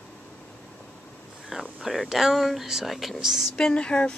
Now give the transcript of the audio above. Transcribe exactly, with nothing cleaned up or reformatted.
I'll put her down so I can spin her.